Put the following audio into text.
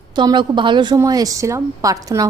তো আমরা খুব ভালো সময় এসেছিলাম, প্রার্থনা।